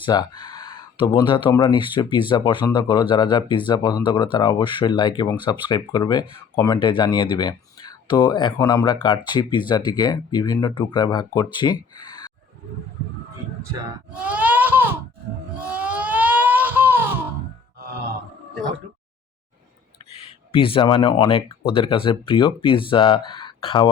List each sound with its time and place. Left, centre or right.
0.0 s speech: centre
14.2 s a sound: centre
15.7 s baby cry: centre
17.7 s grunt: right
20.1 s speech: centre